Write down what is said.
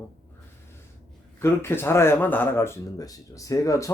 그렇게 자라야만 날아갈 수 있는 것이죠. 새가.